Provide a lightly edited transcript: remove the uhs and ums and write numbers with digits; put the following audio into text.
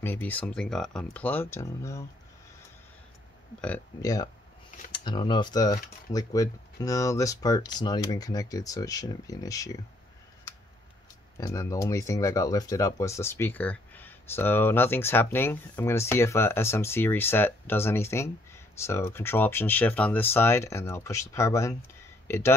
Maybe something got unplugged, I don't know. But yeah, I don't know if the liquid, no, this part's not even connected, so it shouldn't be an issue. And then the only thing that got lifted up was the speaker. So nothing's happening. I'm going to see if a SMC reset does anything. So Control Option Shift on this side, and I'll push the power button. It does.